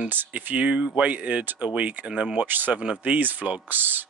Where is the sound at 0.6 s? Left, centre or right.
Right.